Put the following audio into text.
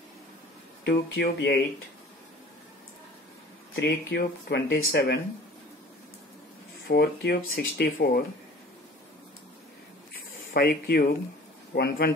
2 cube 8, 3 cube 27, 4 cube 64, 5 cube 120.